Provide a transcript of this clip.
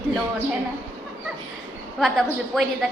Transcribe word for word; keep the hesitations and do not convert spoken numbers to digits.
Loan હે ને વાતા પછી પોઈરી.